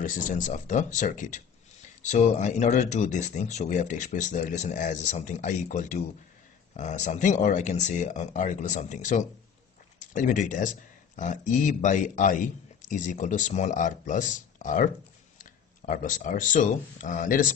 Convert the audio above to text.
Resistance of the circuit. So in order to do this thing, so we have to express the relation as something I equal to something, or I can say R equal to something. So let me do it as E by I is equal to small r plus R, R plus R. So let us